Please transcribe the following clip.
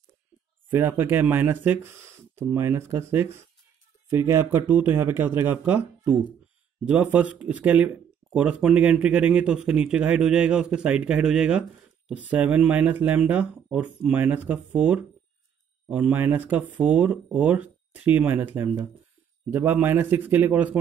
फिर आपका क्या है -6, तो माइनस का 6, फिर क्या है आपका 2, तो यहाँ पे क्या उतरेगा आपका 2। जब आप फर्स्ट इसके लिए कॉरस्पॉन्डिंग एंट्री करेंगे तो उसके नीचे का हाइड हो जाएगा, उसके साइड का हाइड हो जाएगा, तो 7 माइनस लैम्डा और माइनस का 4 और माइनस का 4 और 3 माइनस लैम्डा। जब आप -6 के लिए कॉरस्पॉन्डिंग